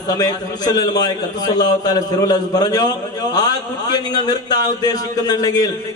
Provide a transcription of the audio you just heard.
സമയത്ത് ശംസുൽ ഖദ്ദസല്ലാഹു തആല സിറുൽ പറഞ്ഞു, ആ കുട്ടിയെ നിങ്ങൾ നിർത്താൻ ഉദ്ദേശിക്കുന്നുണ്ടെങ്കിൽ